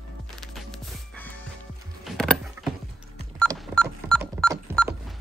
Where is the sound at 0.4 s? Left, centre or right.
Centre.